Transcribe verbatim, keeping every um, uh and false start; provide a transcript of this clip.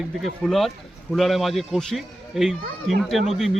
একদিকে ফুলার, ফুলারের মাঝে কোশি, এই তিনটে নদী।